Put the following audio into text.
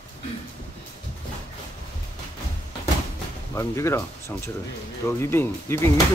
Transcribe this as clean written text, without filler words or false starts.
많이 움직여라, 상체를. 더 weaving, weaving, weaving.